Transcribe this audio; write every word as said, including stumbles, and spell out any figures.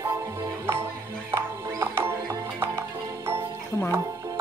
Come on.